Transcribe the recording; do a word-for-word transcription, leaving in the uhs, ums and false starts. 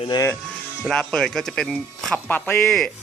นะฮะเวลาเปิดก็จะเป็นผับปาร์ตี้